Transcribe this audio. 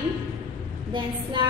Then slash.